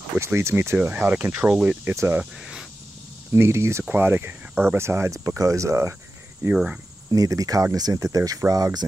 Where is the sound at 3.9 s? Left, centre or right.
Right.